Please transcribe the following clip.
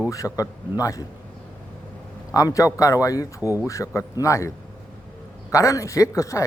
शकत नाहीत, आमच्यावर कारवाईच होऊ शकत नाहीत. कारण हे कसं आहे?